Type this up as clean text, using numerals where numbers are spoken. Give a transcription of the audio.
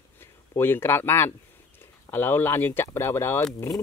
ព្រោះយើងក្រាលបាតឥឡូវឡានយើងចាក់បដើបដើ។